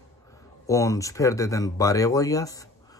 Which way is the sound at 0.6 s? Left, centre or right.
Centre.